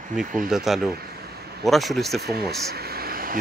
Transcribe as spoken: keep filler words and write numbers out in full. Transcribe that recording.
Micul detaliu. Orașul este frumos.